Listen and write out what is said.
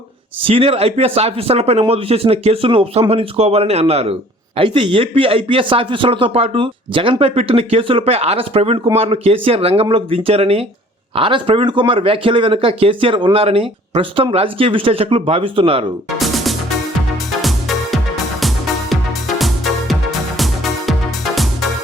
Senior IPS ఆఫీసర్లపై నమోదు చేసిన కేసులను ఉపసంహరించుకోవాలని అన్నారు. అయితే ఏపీ ఐపీఎస్ ఆఫీసర్లతో పాటు జగన్పై పెట్టిన కేసులపై ఆర్ఎస్ ప్రవీణ్ కుమార్ను కేసీఆర్ రంగంలోకి దించారని, ఆర్ఎస్ ప్రవీణ్ కుమార్ వ్యాఖ్యల వెనుక కేసీఆర్ ఉన్నారని ప్రస్తుతం రాజకీయ విశ్లేషకులు భావిస్తున్నారు.